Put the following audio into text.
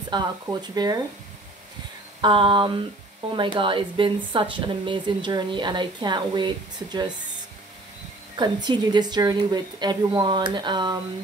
Coach Vere. Oh my God, it's been such an amazing journey, and I can't wait to just continue this journey with everyone.